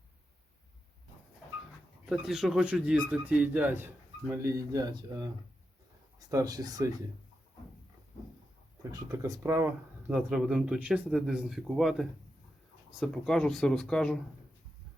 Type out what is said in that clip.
Та ті, що хочуть їсти, ті їдять, малі їдять, а старші ситі. Так що така справа. Завтра будемо тут чистити, дезінфікувати. Все покажу, все розкажу.